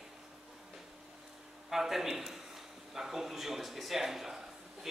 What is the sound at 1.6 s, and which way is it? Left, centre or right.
Speech, centre.